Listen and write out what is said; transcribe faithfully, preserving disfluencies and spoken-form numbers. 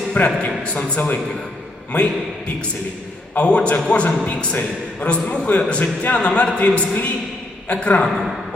Предків сонцеликих. Ми пікселі. А отже, кожен піксель роздмухує життя на мертвім склі екрану.